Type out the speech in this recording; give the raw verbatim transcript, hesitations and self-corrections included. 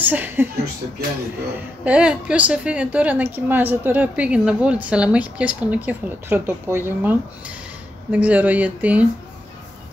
Ποιος σε πιάνει τώρα; Ε, ποιος σε αφήνει τώρα να κοιμάσαι; Τώρα πήγαινα βόλτες, αλλά με έχει πιάσει πονοκέφαλο τώρα το απόγευμα. Δεν ξέρω γιατί.